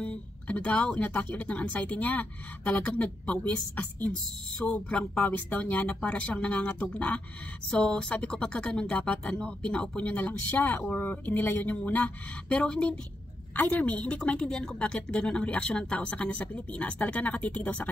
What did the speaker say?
Ano daw, inatake ulit ng anxiety niya. Talagang nagpawis, as in sobrang pawis daw niya na para siyang nangangatog na. So sabi ko, pagka ganun dapat ano, pinaupo niyo na lang siya or inilayo niyo muna. Pero hindi, either me, hindi ko maintindihan kung bakit ganun ang reaksyon ng tao sa kanya sa Pilipinas. Talagang nakatitig daw sa